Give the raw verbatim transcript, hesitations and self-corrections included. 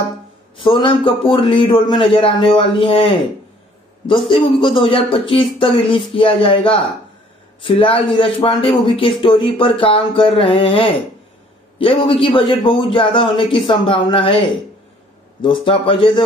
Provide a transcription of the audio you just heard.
Sonam Kapoor lead role में नजर आने वाली हैं। दोस्तों, मूवी को दो हज़ार पच्चीस तक रिलीज किया जाएगा। फिलहाल नीरज पांडे मूवी की स्टोरी पर काम कर रहे हैं। यह मूवी की बजट बहुत ज्यादा होने की संभावना है। दोस्तों, आप अजय।